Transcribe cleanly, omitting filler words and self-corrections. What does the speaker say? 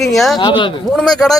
மூணுமே கடை.